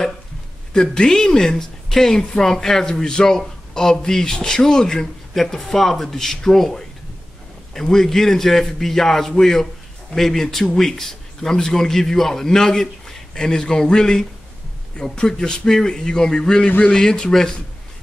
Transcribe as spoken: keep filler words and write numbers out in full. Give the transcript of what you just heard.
The demons came from as a result of these children that the father destroyed. And we'll get into that if it be Yah's will, maybe in two weeks. Because I'm just gonna give you all a nugget, and it's gonna really, you know, prick your spirit, and you're gonna be really, really interested.